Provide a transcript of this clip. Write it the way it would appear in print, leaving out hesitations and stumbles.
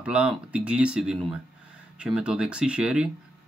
Απλά την κλίση δίνουμε. Και με το δεξί χέρι.